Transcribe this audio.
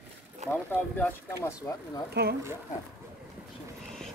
Mahmut abi bir açıklaması var. Ünal. Tamam. Heh.